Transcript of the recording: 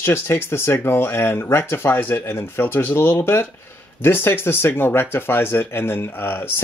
Just takes the signal and rectifies it and then filters it a little bit. This takes the signal, rectifies it, and then